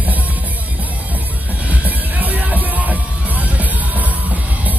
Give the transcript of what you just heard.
Hell yeah, God!